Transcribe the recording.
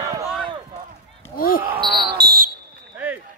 Hey.